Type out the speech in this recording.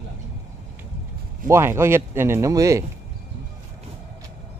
บ่ให้เขาเฮ็ดอันนี้นำเว้ย